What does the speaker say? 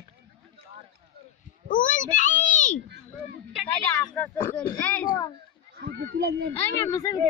উল্টাই।